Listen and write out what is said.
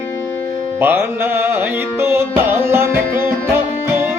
বানাই তো দালান কোঠা।